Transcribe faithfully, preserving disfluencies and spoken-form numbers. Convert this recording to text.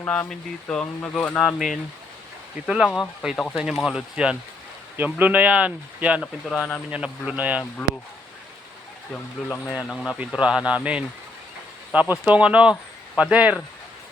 Namin dito, ang nagawa namin, ito lang oh, pakita ko sa inyo mga lods yan. Yung blue na yan, yan, napinturahan namin yan na blue na yan, blue. Yung blue lang na yan ang napinturahan namin. Tapos tong ano, pader.